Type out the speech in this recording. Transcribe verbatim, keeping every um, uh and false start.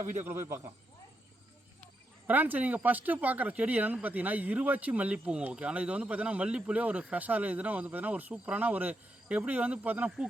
வீடியோக்குள்ள போய் பார்க்கலாம். ஃப்ரெண்ட்ஸ், நீங்கள் ஃபஸ்ட்டு பார்க்குற செடி என்னென்னு பார்த்தீங்கன்னா இருவாச்சி மல்லிப்பூ. ஓகே, ஆனால் இது வந்து பார்த்தீங்கன்னா மல்லிப்பூலேயே ஒரு ஸ்பெஷல். இதுனா வந்து பார்த்தீங்கன்னா ஒரு சூப்பரான ஒரு எப்படி வந்து பார்த்தீங்கன்னா பூ.